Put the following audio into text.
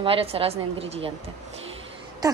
Варятся разные ингредиенты. Так.